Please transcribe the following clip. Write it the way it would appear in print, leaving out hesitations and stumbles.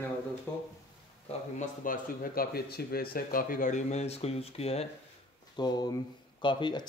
दोस्तों काफ़ी मस्त बास ट्यूब है, काफ़ी अच्छी बेस है, काफ़ी गाड़ियों में इसको यूज़ किया है, तो काफ़ी अच्छा।